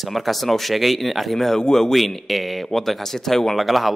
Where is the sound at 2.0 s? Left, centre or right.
Centre.